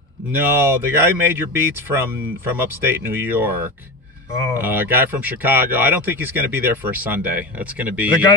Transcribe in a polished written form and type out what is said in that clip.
No, the guy who made your beats from upstate New York. Oh. A guy from Chicago. I don't think he's going to be there for a Sunday. That's going to be...